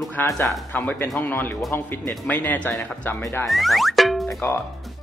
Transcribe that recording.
ลูกค้าจะทำไว้เป็นห้องนอนหรือว่าห้องฟิตเนสไม่แน่ใจนะครับจำไม่ได้นะครับ แต่ก็